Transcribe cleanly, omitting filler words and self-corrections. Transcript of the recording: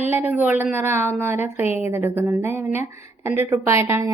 നല്ലൊരു ഗോൾഡൻ നിറം ആവുന്നവരെ ഫ്രൈ ചെയ്തെടുക്കുന്നുണ്ട്. പിന്നെ 2 ട്രിപ്പായിട്ടാണ്.